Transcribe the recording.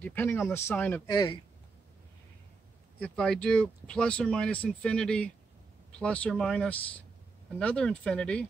Depending on the sign of a. If I do plus or minus infinity, plus or minus another infinity,